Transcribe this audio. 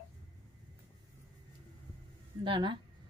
എന്താണ്?